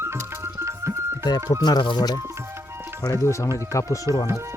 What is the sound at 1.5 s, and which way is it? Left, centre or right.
Speech, left.